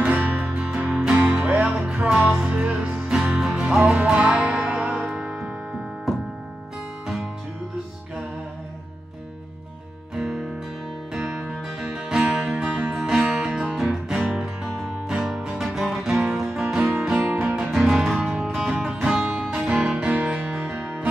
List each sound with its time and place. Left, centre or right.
0.0 s music: right
0.7 s music: right
1.5 s music: centre
10.1 s music: centre
17.1 s music: right
17.7 s music: centre
19.0 s music: right